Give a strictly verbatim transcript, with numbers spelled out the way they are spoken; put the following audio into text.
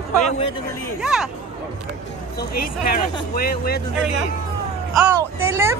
Where, where do they live? Yeah. So eight parrots. Where where do they live? Oh, they live.